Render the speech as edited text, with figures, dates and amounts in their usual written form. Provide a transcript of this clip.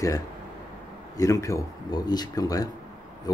이렇게 이름표, 뭐 인식표인가요?